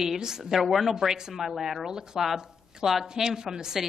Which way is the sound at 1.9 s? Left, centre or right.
Centre.